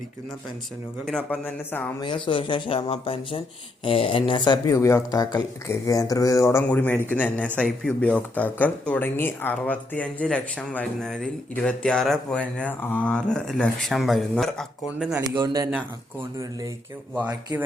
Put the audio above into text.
പെൻഷനുകൾ, ഇതിനൊപ്പം തന്നെ സാമൂഹിക സുരക്ഷാ ക്ഷേമ പെൻഷൻ NSIP ഉപയോക്താക്കൾ, കേന്ദ്രവിഹിതത്തോടും കൂടി മേടിക്കുന്ന NSIP ഉപയോക്താക്കൾ തുടങ്ങി 65 ലക്ഷം വരുന്നവരിൽ 26.6 ലക്ഷം വരുന്ന അക്കൗണ്ട് നൽകിക്കൊണ്ട് തന്നെ അക്കൗണ്ടുകളിലേക്ക് ബാക്കി.